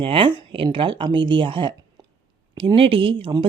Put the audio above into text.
என்றாள் அமைதியாக. என்னடி 50